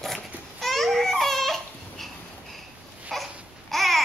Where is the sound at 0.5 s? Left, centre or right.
Centre.